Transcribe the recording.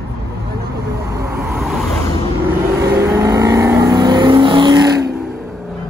(no speech)